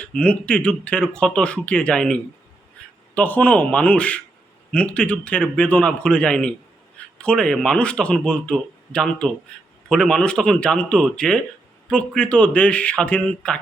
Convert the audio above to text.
মুক্তিযুদ্ধের ক্ষত শুকিয়ে যায়নি, তখনও মানুষ মুক্তিযুদ্ধের বেদনা ভুলে যায়নি। ফলে মানুষ তখন জানতো যে প্রকৃত দেশ স্বাধীন কাকে।